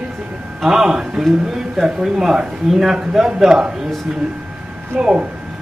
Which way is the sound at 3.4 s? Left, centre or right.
Centre.